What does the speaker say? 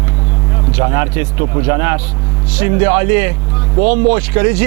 Caner kesti topu, Caner. Şimdi Ali bomboş kaleci.